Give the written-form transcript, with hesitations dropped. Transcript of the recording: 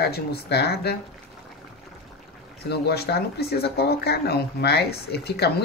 De mostarda. Se não gostar, não precisa colocar não, mas fica muito.